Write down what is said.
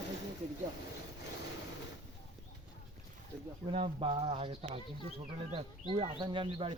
ওই না বা আগে তা কিন্তু ছোট লেদা ওই আসান গান্ধীর বাড়ি।